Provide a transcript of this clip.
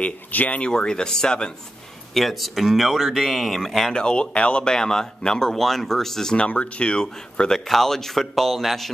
January the 7th. It's Notre Dame and Alabama, number 1 versus number 2 for the College Football National.